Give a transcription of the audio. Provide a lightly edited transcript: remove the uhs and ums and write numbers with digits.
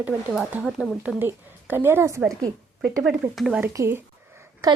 వాతావరణం ఉంటుంది. కన్యారాశి వారికి పెట్టుబడి పెట్టిన వారికి.